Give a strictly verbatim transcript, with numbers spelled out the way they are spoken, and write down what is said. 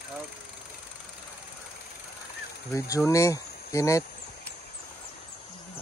With Johnny, Kenneth.